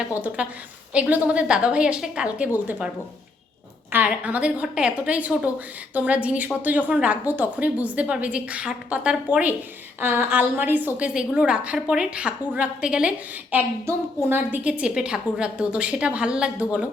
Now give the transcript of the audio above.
কতটা, এগুলো তোমাদের দাদাভাই আসলে কালকে বলতে পারবো। আর আমাদের ঘরটা এতটাই ছোট, তোমরা জিনিসপত্র যখন রাখবো তখনই বুঝতে পারবে যে খাট পাতার পরে আলমারি শোকেস এগুলো রাখার পরে ঠাকুর রাখতে গেলে একদম কোনার দিকে চেপে ঠাকুর রাখতে হতো, সেটা ভাল লাগতো বলো।